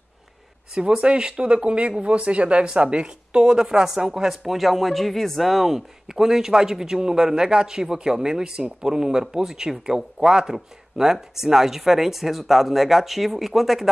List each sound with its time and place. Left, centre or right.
0.7 s speech: right; by 13.8 s centre